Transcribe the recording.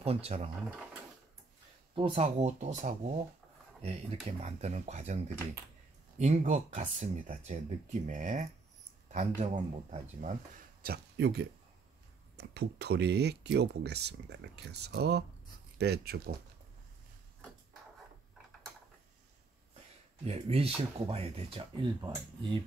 폰처럼 또 사고 또 사고, 예, 이렇게 만드는 과정들이 인 것 같습니다. 제 느낌에 단정은 못하지만. 자, 여기 북토리 끼워 보겠습니다. 이렇게 해서 빼주고, 예, 위실 꼽아야 되죠. 1번, 2번.